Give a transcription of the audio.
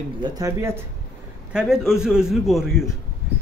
Təbiət özü özünü qoruyur.